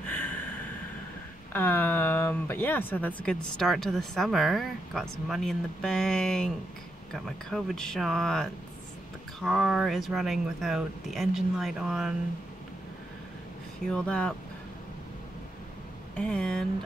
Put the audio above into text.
But yeah, so that's a good start to the summer. Got some money in the bank, got my COVID shots. The car is running without the engine light on, fueled up, and